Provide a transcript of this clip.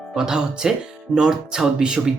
কথা হচ্ছে north south বিশ্ববিদ্যালয়।